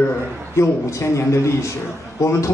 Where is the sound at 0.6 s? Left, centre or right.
Left.